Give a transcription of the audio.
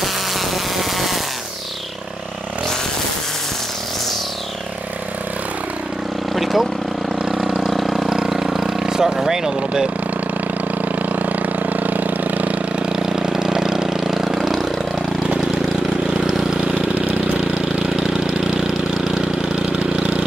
Pretty cool. It's starting to rain a little bit.